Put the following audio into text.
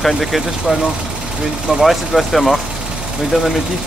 Kann der Kettenspanner, man weiß nicht, was der macht. Wenn der nämlich dicht